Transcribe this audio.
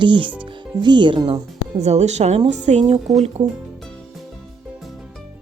Шість. Вірно. Залишаємо синю кульку.